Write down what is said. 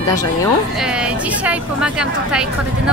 Wydarzeniu? Dzisiaj pomagam tutaj koordynować.